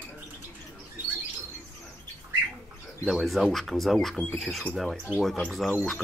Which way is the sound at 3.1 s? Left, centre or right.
Centre.